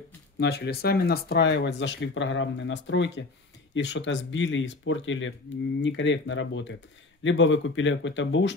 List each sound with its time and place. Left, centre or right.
0.4 s speech: left